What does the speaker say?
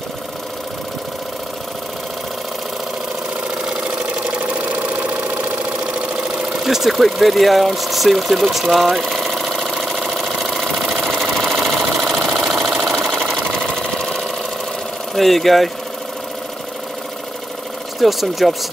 Just a quick video, I wanted to see what it looks like. There you go. Still some jobs to